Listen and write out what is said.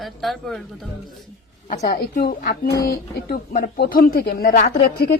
তারপরের কথা বলছি। আচ্ছা, একটু আপনি একটু মানে প্রথম থেকে, মানে রাত্রের থেকে।